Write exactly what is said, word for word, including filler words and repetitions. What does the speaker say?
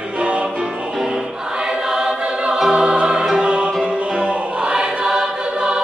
Love the Lord. I love the Lord. I love the Lord. I love the Lord.